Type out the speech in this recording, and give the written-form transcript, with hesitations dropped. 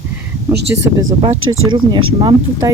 Możecie sobie zobaczyć, również mam tutaj.